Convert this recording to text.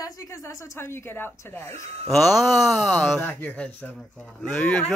That's because that's what time you get out today. Ah. In the back of your head, 7 o'clock. There you go.